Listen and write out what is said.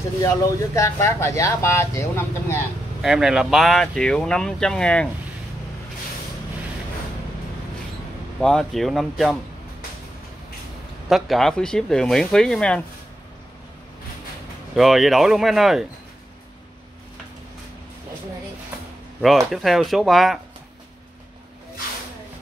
Xin giao lưu với các bác là giá 3.500.000. Em này là 3.500.000. 3.500.000. Tất cả phí ship đều miễn phí nha mấy anh. Rồi vậy đổi luôn mấy anh ơi. Rồi tiếp theo số 3.